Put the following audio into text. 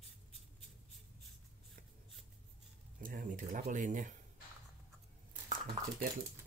Mình thử lắp nó lên nhé. Trước tiên.